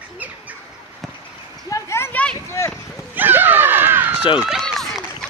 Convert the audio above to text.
Zo.